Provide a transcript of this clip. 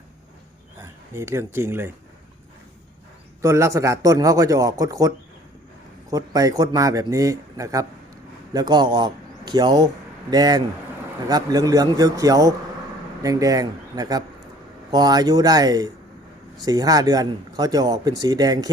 นี่เรื่องจริงเลย ต้นลักษณะต้นเขาก็จะออกคดคด คดไปคดมาแบบนี้นะครับ แล้วก็ออกเขียวแดงนะครับ เหลืองเหลืองเขียวเขียว แดงแดงๆนะครับ พออายุได้4-5 เดือนเขาจะออกเป็นสีแดงเข้ม